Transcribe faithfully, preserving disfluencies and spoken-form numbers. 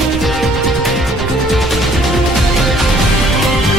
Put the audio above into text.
(no speech)